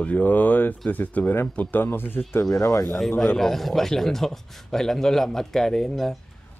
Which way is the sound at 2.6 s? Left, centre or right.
Left.